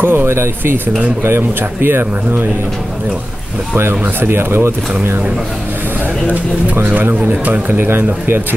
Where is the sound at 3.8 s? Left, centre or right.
Right.